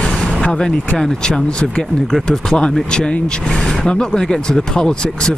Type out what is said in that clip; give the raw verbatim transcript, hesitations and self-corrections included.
have any kind of chance of getting a grip of climate change. And I'm not going to get into the politics of